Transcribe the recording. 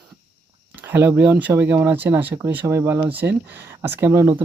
Hello Brian, সবাই কেমন আছেন? আশা করি সবাই ভালো আছেন। আজকে আমরা নতুন